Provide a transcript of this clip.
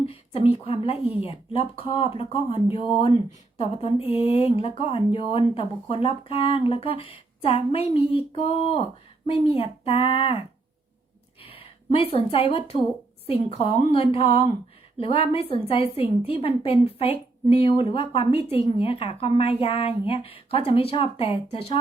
จะมีความละเอียดรอบคอบแล้วก็อ่อนโยนต่อตนเองแล้วก็อ่อนโยนต่อบุคคลรอบข้างแล้วก็จะไม่มีอีโก้ไม่มีอัตตา ไม่สนใจวัตถุสิ่งของเงินทองหรือว่าไม่สนใจสิ่งที่มันเป็น fake news หรือว่าความไม่จริงอย่างเงี้ยค่ะความมายาอย่างเงี้ยเขาจะไม่ชอบแต่จะชอบ